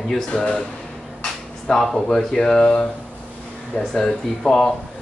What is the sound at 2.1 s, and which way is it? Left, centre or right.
Speech, centre.